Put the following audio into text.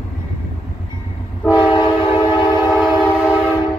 (no speech)